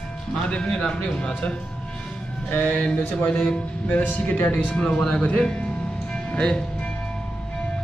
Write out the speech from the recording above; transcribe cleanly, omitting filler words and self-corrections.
महादेव पनि राम्रै हुनुभएको छ। एन्ड यो चाहिँ मैले मेरो सिके ट्याटु स्कुलमा बनाएको थिएँ है।